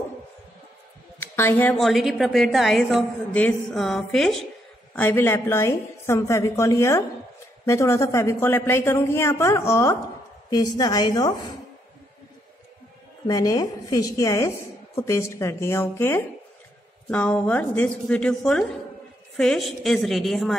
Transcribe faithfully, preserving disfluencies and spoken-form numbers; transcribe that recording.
I have already prepared the eyes of this uh, fish. I will apply some Fevicol here. मैं थोड़ा सा Fevicol apply करूंगी यहाँ पर और paste the eyes of, मैंने फिश की आईज को पेस्ट कर दिया। Okay, now over this beautiful fish is ready. हमारे।